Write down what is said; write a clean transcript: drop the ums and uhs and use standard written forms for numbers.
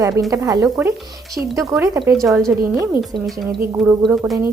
সয়াবিনটা ভালো করে সিদ্ধ করে তারপরে জল ঝরিয়ে নিয়ে মিক্সি মেশিনে দিয়ে গুঁড়ো গুঁড়ো করে নিচ্ছি।